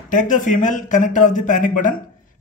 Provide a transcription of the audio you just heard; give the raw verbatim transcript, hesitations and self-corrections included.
Take the female connector of the panic button.